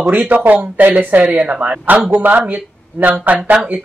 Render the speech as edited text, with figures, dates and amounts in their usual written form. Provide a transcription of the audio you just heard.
Paborito kong teleserye naman ang gumamit ng kantang ito.